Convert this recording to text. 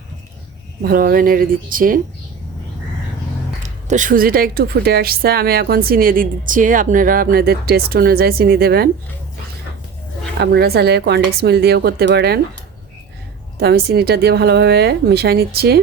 ভালোভাবে নেড়ে দিচ্ছি। তো সুজিটা একটু ফুটে আসছে, আমি এখন চিনি দিয়ে দিচ্ছি। আপনারা আপনাদের টেস্ট অনুযায়ী চিনি দেবেন। আপনারা চাইলে কনডেন্স মিল্ক দিয়েও করতে পারেন। তো আমি চিনিটা দিয়ে ভালোভাবে মিশাই নিচ্ছি।